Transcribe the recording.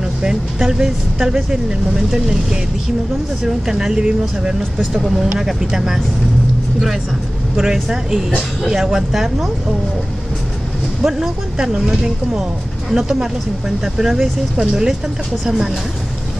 Nos ven. Tal vez en el momento en el que dijimos vamos a hacer un canal debimos habernos puesto como una capita más gruesa y aguantarnos, o bueno, no aguantarnos, más bien como no tomarlos en cuenta, pero a veces cuando lees tanta cosa mala,